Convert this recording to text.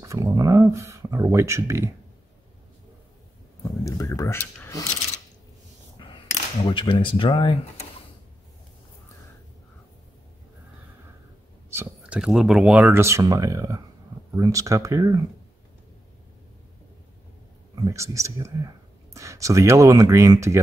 For long enough, our white should be, let me get a bigger brush. Our white should be nice and dry. So I take a little bit of water just from my rinse cup here. Mix these together. So the yellow and the green together.